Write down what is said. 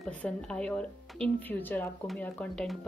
पसंद आए और इन फ्यूचर आपको मेरा कंटेंट।